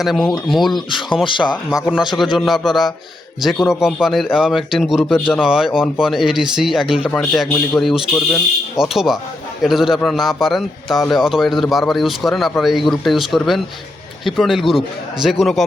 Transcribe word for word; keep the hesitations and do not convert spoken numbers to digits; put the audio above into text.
এখানে মূল মূল সমস্যা মাকড়নাশকের জন্য আপনারা যে কোনো কোম্পানির অ্যাবামেকটিন গ্রুপের যেন হয় one point eight EC, এক লিটার পানিতে এক মিলি করে ইউজ করবেন। অথবা এটা যদি আপনারা না পারেন তাহলে, অথবা এটা যদি বারবার ইউজ করেন, আপনারা এই গ্রুপটা ইউজ করবেন, ফিপ্রোনিল গ্রুপ, যে কোনো।